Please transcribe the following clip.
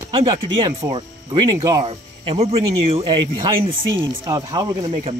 I'm Dr. DM for Green and Garb, and we're bringing you a behind the scenes of how we're going to make a